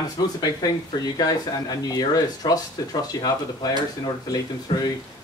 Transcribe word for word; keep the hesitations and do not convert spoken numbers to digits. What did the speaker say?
I suppose the big thing for you guys and, and New Era is trust, the trust you have with the players in order to lead them through.